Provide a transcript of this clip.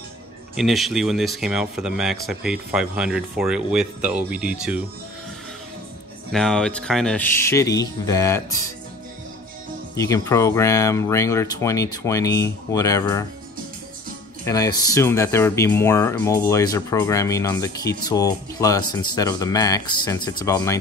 Initially, when this came out for the Max, I paid $500 for it with the OBD2. Now, it's kind of shitty that you can program Wrangler 2020, whatever. And I assume that there would be more immobilizer programming on the Keytool Plus instead of the Max, since it's about